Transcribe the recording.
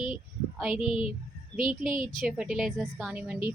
ఇది వీక్లీ ఇచ్చే ఫెర్టిలైజర్స్ కానివ్వండి.